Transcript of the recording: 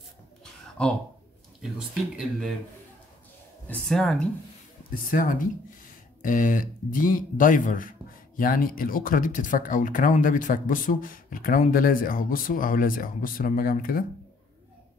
الاوستيج الساعة دي دي diver، يعني الاكرة دي بتتفك أو ال crown ده بيتفك. بصوا ال crown ده لازق اهو، بصوا اهو لازق اهو، بصوا لما اجي اعمل كده.